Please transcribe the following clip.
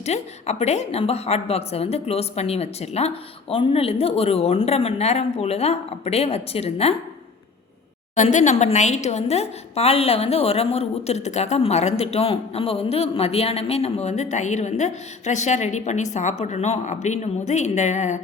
அப்படியே நம்ம ஹாட் பாக்ஸை வந்து க்ளோஸ் பண்ணி வச்சிடலாம். 1லேருந்து ஒரு 1.5 மணி நேரம் போல் தான் அப்படியே வச்சுருந்தேன். வந்து நம்ம நைட்டு வந்து பாலில் வந்து உரமோர் ஊற்றுறதுக்காக மறந்துட்டோம். நம்ம வந்து மதியானமே நம்ம வந்து தயிர் வந்து ஃப்ரெஷ்ஷாக ரெடி பண்ணி சாப்பிடணும் அப்படின்னும் போது இந்த